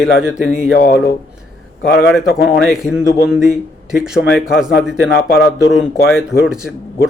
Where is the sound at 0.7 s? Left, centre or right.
Left.